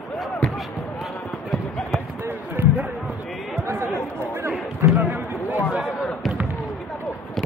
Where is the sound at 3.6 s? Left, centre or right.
Right.